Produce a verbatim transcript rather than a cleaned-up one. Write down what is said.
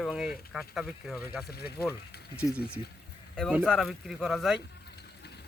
এবং এই কাঠটা বিক্রি হবে, গাছের যে গোল। জি জি জি। মানে- এবং চারা বিক্রি করা যায়।